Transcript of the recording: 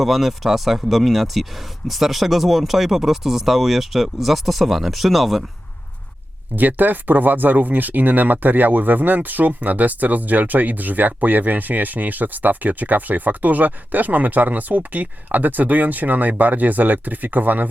W czasach dominacji starszego złącza i po prostu zostały jeszcze zastosowane przy nowym. GT wprowadza również inne materiały we wnętrzu. Na desce rozdzielczej i drzwiach pojawiają się jaśniejsze wstawki o ciekawszej fakturze. Też mamy czarne słupki, a decydując się na najbardziej zelektryfikowane